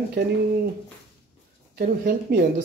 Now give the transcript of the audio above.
Can you help me on the